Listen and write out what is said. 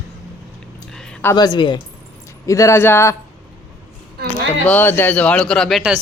આ બાજુ भी है, ઇધર આજા. તો બધા જો વાળું કરવા બેઠા.